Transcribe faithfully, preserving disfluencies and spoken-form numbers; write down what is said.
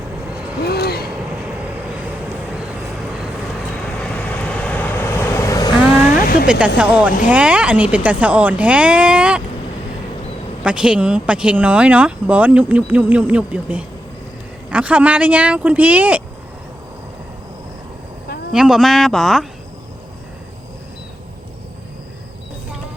อ่าคือเป็นตาสะอ่อนแท้ อันนี้เป็นตาสะอ่อนแท้ ปลาเข่งปลาเข่งน้อยเนาะบอนยุบยุบยุบยุบยุบอยู่ไป เอาเข้ามาได้ยังคุณพี่ ยังบ่มาบ่